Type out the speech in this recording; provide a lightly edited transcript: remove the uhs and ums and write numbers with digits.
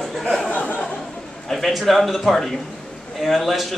I ventured out into the party, and let's just